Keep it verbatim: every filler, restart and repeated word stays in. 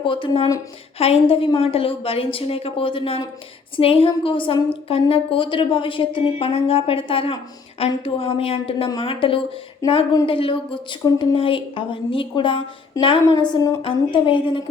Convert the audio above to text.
పోతున్నాను. హైందవి మాటలు భరించలేకపోతున్నాను. స్నేహం కోసం కన్న కూతురు భవిష్యత్తుని పణంగా పెడతారా అంటూ ఆమె అంటున్న మాటలు నా గుండెల్లో గుచ్చుకుంటున్నాయి. అవన్నీ కూడా నా మనసును అంత వేదనకు.